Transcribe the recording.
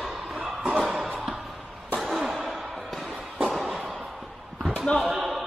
No.